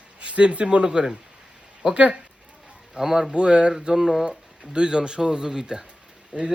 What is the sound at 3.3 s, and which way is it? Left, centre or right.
Speech, right.